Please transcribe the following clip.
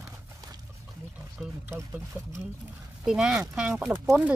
គ្នាថាគេមិនទៅពេញចិត្តយើង ពីណាខាងប្រពន្ធ។